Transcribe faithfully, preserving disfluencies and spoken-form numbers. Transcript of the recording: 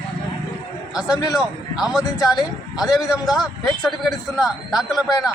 అసెంబ్లీలో ఆమోదించాలి. అదేవిధంగా ఫేక్ సర్టిఫికేట్ ఇస్తున్న డాక్టర్ల పైన.